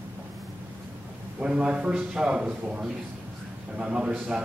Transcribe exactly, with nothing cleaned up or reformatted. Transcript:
When my first child was born, and my mother sat